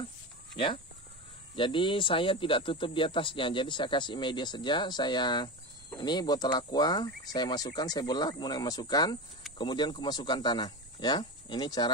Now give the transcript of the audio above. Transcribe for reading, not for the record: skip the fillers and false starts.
Ya. Jadi saya tidak tutup di atasnya. Jadi saya kasih media saja. Saya ini botol aqua, saya masukkan, saya belah, kemudian masukkan, kemudian kumasukkan tanah ya. Ini cara.